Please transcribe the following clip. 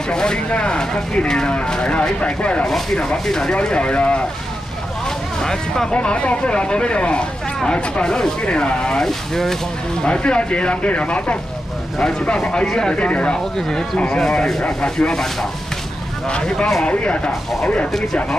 上好恁啦，较紧的啦，来啦，100块啦，无要紧啦，无要紧啦，了了的啦。来，100块麻豆过啦，无买着无？来，100落紧的来。来，最后一个人过来麻豆，来100块，啊，伊个来买着啦。我就是咧煮啥？哎，跤手啊慢啦。来，彼包后尾啊，后尾啊，转去食。